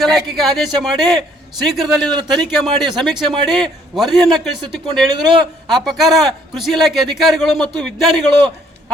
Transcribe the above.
ಇಲಾಖೆಗೆ ಆದೇಶ ಮಾಡಿ ಶೀಘ್ರದಲ್ಲಿ ಇದನ್ನು ತನಿಖೆ ಮಾಡಿ, ಸಮೀಕ್ಷೆ ಮಾಡಿ ವರದಿಯನ್ನು ಕಳಿಸುತ್ತಿಕೊಂಡು ಹೇಳಿದರು. ಆ ಪ್ರಕಾರ ಕೃಷಿ ಇಲಾಖೆ ಅಧಿಕಾರಿಗಳು ಮತ್ತು ವಿಜ್ಞಾನಿಗಳು.